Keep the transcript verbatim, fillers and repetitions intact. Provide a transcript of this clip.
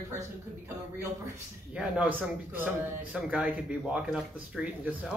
Person could become a real person. Yeah, no, some some some guy could be walking up the street and just say,